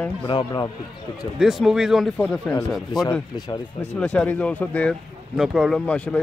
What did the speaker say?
Banao, banao picture. This movie is only for the friends, sir. For the Lashari. Mr. Lashari is also there. No problem, mashallah.